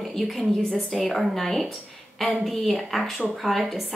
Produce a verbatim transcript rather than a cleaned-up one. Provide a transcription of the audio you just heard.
You can use this day or night, and the actual product is